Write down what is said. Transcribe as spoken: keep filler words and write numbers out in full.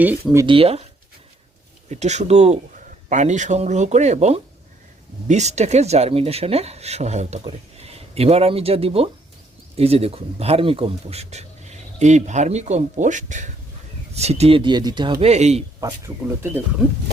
Media, এটা শুধু পানি সংগ্রহ করে এবং বীজটাকে জার্মিনেশনে সহায়তা করে। এবার আমি যা দিব, এই যে দেখুন ভার্মি কম্পোস্ট, এই ভার্মি কম্পোস্ট ছিটিয়ে দিয়ে দিতে হবে এই পাত্রগুলোতে। দেখুন।